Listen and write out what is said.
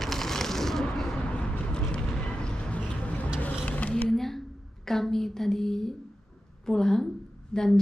Akhirnya kami tadi pulang dan.